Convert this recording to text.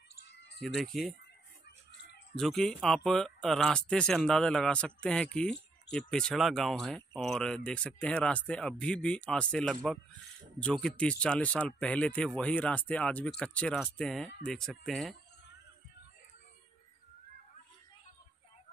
ये देखिए, जो कि आप रास्ते से अंदाज़ा लगा सकते हैं कि ये पिछड़ा गांव है। और देख सकते हैं रास्ते अभी भी आज से लगभग जो कि 30-40 साल पहले थे वही रास्ते आज भी कच्चे रास्ते हैं, देख सकते हैं।